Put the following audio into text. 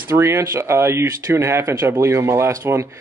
3-inch. I used 2.5 inch, I believe, on my last one.